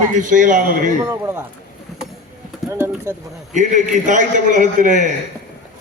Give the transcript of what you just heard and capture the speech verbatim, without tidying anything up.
செயலாளர்கள் இன்றைக்கு தாய் தமிழகத்திலே.